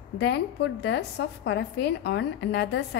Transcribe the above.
Then put the soft paraffin on another side.